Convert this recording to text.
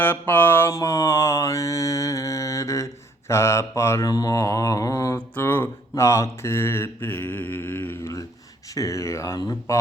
খ্যাপা মায়ের খ্যাপার মতো না খেপিল সে আন।